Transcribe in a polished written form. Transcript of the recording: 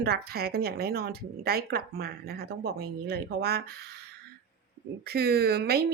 รักแท้กันอย่างแน่นอนถึงได้กลับมานะคะ ต้องบอกอย่างนี้เลย เพราะว่า คือไม่